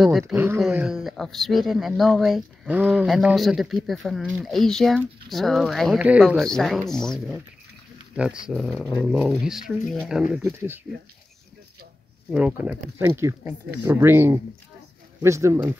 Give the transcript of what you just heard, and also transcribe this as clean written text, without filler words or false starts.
The people of Sweden and Norway, and also the people from Asia. So I have both It's like, sides. Wow, my God. That's a long history and a good history. We're all connected. Thank you Thank you for bringing wisdom and